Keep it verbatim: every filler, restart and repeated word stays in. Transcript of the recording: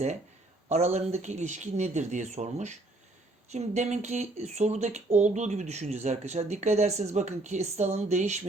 Aralarındaki ilişki nedir diye sormuş. Şimdi deminki sorudaki olduğu gibi düşüneceğiz arkadaşlar. Dikkat ederseniz bakın kesit alanı değişmiyor.